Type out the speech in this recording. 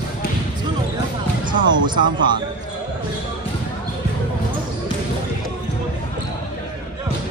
7號三犯。